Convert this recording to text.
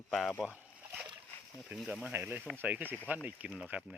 ปลาบ่ มาถึงกับมาให้เลยสงสัยคือสิบ่ทันได้กินหรอกครับเนี่ย